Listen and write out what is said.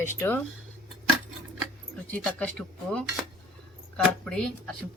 Paste, ರುಚಿ ತಕ್ಕಷ್ಟು ಉಪ್ಪು, ಖಾರ ಪುಡಿ, ಅರ್ಶಿನ.